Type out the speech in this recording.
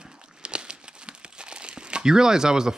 You realize I was the